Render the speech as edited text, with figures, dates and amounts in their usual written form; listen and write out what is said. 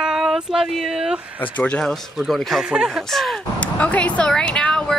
House. Love you. That's Georgia House. We're going to California House. Okay, so right now we're